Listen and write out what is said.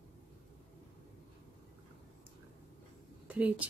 3.